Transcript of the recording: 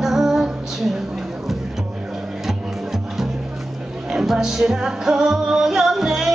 Not true. And why should I call your name?